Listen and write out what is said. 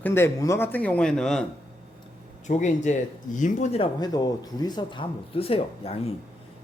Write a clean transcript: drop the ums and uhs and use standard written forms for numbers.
근데 문어 같은 경우에는 저게 이제 2인분이라고 해도 둘이서 다 못 드세요, 양이.